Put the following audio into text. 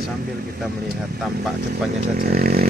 Sambil kita melihat tampak depannya saja.